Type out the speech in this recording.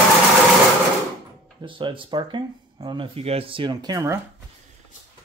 This side's sparking. I don't know if you guys see it on camera.